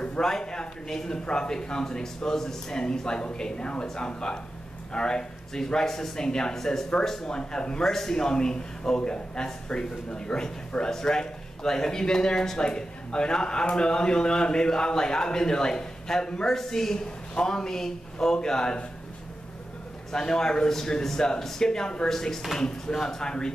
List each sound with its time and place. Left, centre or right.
0.2 s speech: centre
7.8 s speech: centre
8.1 s speech: centre
20.1 s speech: centre